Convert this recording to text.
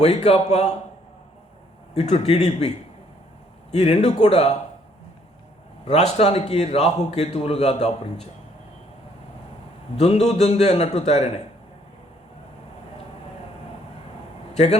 వైకాపా ఇటు టీడీపీ ఈ రెండు కూడా రాష్ట్రానికి రాహుకేతువులుగా దాపురించాయి. దొందు దొందే అన్నట్టు తయారైనాయి. జగన్.